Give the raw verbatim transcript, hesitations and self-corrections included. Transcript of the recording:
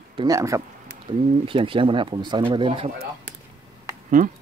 ตรงเนี้ยนะครับตรงเคียงเคียงหมดนะครับผมใส่ลงไปเลยนะครับ หืม